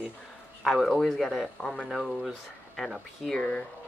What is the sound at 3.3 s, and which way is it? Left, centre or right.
Speech, left.